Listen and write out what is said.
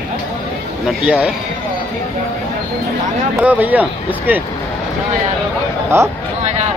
नटिया है। अरे भैया इसके हाँ।